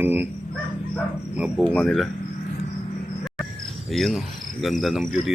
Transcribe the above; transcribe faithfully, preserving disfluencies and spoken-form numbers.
Mga bunga nila. Ayun oh, ganda ng view dito.